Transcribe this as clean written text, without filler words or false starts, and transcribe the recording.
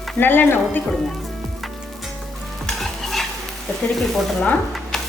நல்லெண்ணெய் ஊற்றி கொடுங்க. இப்போ திருப்பி போட்டுடலாம்.